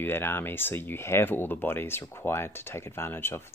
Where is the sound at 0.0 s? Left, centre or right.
Left.